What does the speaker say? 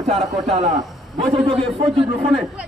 Tabaraka wa taala. Boo ca jógee foo jublu fu ne.